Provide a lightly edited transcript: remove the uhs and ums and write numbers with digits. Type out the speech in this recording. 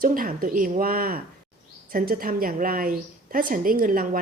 จงถามตัวเองว่า ฉันจะทำอย่างไร ถ้าฉันได้เงินรางวัล